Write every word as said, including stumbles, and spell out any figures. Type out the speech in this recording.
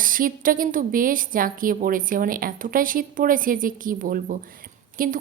শীতটা কিন্তু বেশ জাঁকিয়ে পড়েছে, মানে এতটাই শীত পড়েছে যে কি বলবো। কিন্তু।